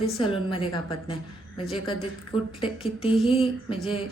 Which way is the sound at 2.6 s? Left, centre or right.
Centre.